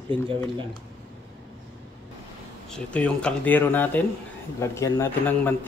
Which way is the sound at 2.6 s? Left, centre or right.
Centre.